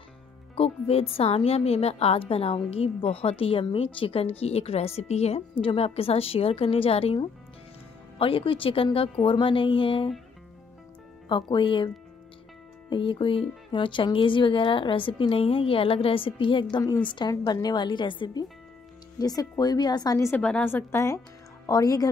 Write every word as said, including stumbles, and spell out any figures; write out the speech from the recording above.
Cook with Samia में मैं आज बनाऊंगी बहुत ही यम्मी चिकन की एक रेसिपी है जो मैं आपके साथ शेयर करने जा रही हूँ। और ये कोई चिकन का कोरमा नहीं है और कोई ये ये कोई you know Changezi वगैरह रेसिपी नहीं है, ये अलग रेसिपी है, एकदम इंस्टेंट बनने वाली रेसिपी जिसे कोई भी आसानी से बना सकता है। और ये घर।